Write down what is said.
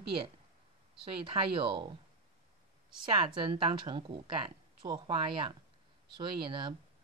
便，所以它有下针当成骨干做花样，所以呢。